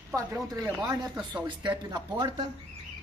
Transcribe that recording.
Padrão Trailermar, né, pessoal? Step na porta.